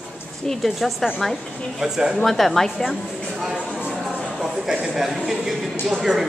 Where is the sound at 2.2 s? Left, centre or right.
Centre.